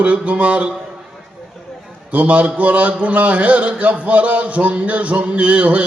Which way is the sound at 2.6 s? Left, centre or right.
Right.